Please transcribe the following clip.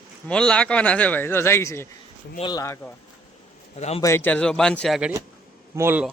મોલ્લા હાંકવાના છે ભાઈ, જો જાય છે મોલ્લા હાંકવા. રામભાઈ અત્યારે જો બાંધશે આગળ મોલ્લો.